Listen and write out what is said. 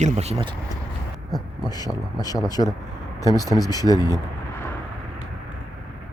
Gelin bakayım hadi. Heh, maşallah maşallah, şöyle temiz temiz bir şeyler yiyin.